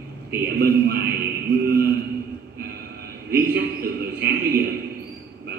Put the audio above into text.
Thì ở bên ngoài mưa rỉ rắc từ hồi sáng tới giờ. Và.